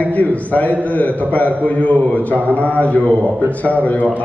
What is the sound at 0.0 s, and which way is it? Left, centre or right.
A man's voice, left.